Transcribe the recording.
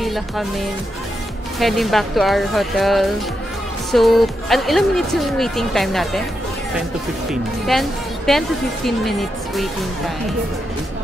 Pila kami heading back to our hotel. So, ilang minutes yung waiting time natin? 10 to 15. 10 to 15 minutes waiting time.